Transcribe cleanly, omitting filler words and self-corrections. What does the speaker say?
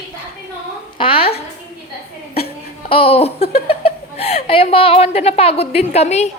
Ha? Oo. Ayan mga kawanda, napagod din kami.